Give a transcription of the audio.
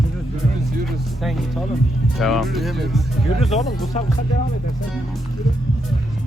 Yürürüz yürürüz. Sen git oğlum. Tamam. Yürürüz. Yürürüz oğlum. Kusa kusa devam edersen. Yürü.